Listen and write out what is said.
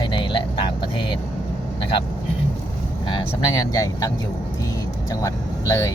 ายในและต่างประเทศ นะครับ สำนักงานใหญ่ตั้งอยู่ที่จังหวัดเลย